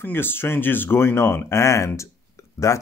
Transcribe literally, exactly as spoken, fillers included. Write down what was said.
Something strange is going on, and that.